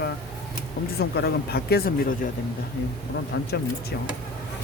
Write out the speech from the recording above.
엄지손가락은 밖에서 밀어줘야 됩니다. 예, 그런 단점이 있죠.